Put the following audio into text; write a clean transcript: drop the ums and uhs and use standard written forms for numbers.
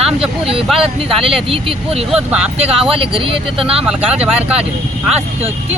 आमच्या पोरी बाळतनी झालेल्या आहेत. इथे पोरी रोज हप्ते गावाले घरी येते तर ना आम्हाला घराच्या बाहेर काढे. आज ती.